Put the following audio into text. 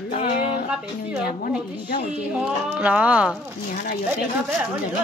Los.